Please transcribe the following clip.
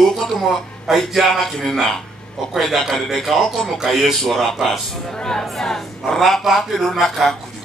Kotoma aijaanakin na, okwe Ejakait Edeke, oko nuka Yesu orapasi. Orapa apedor naka akuj.